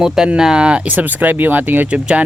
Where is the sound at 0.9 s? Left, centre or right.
Right.